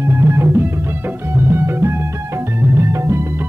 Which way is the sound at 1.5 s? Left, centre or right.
Right.